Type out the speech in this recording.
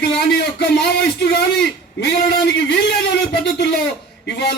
కానీ ఒక్క మావోయిస్టు కానీ మిగలడానికి వీల్లేదనే పద్ధతుల్లో ఇవాళ.